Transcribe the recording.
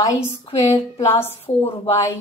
Y square plus 4y.